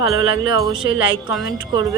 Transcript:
ভালো লাগলে অবশ্যই লাইক কমেন্ট করবে।